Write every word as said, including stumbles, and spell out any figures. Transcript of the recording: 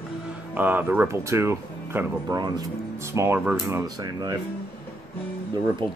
Uh, the Ripple two, kind of a bronze, smaller version of the same knife. The Ripple